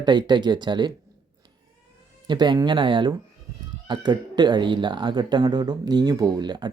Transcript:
ടൈറ്റാക്കി വെച്ചാൽ ഇപ്പോൾ എങ്ങനായാലും ആ കെട്ട് അഴിയില്ല, ആ കെട്ട് അങ്ങോട്ടും ഇങ്ങോട്ടും നീങ്ങി പോവില്ല.